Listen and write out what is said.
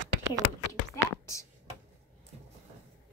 Can we do that?